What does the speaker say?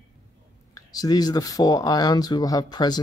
So these are the four ions we will have present.